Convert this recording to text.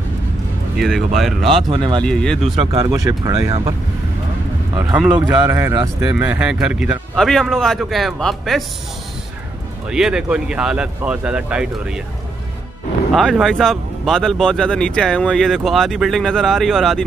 ये देखो बाहर रात होने वाली है, ये दूसरा कार्गो शिप खड़ा है यहाँ पर और हम लोग जा रहे हैं, रास्ते में हैं घर की तरफ। अभी हम लोग आ चुके हैं वापस और ये देखो इनकी हालत बहुत ज़्यादा टाइट हो रही है। आज भाई साहब बादल बहुत ज़्यादा नीचे आए हुए हैं, ये देखो आधी बिल्डिंग नज़र आ रही है और आधी।